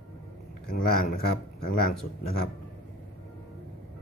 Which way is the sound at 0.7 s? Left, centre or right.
Left.